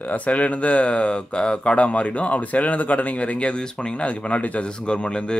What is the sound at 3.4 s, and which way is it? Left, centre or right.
Speech, left.